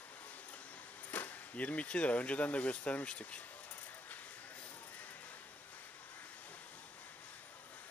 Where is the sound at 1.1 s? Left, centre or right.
Left.